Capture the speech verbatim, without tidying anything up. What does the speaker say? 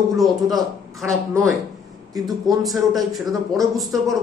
অতটা খারাপ নয়, কিন্তু কোন সেরোটাইপ সেটা তো পরে বুঝতে পারবো।